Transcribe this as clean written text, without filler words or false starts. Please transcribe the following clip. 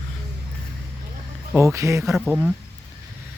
โอเคครับผม